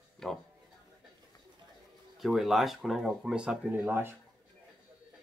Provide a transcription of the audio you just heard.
Ó. Aqui é o elástico, né? Vou começar pelo elástico.